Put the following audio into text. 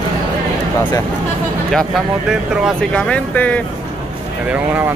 Gracias. Ya estamos dentro básicamente. Me dieron una